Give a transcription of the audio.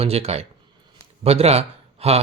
म्हणजे काय? भद्रा हा.